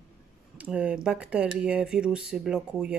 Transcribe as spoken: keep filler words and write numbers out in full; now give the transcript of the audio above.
Bakterie, wirusy blokuje.